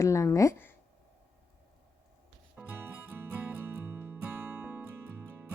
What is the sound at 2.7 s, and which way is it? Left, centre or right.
Music, right.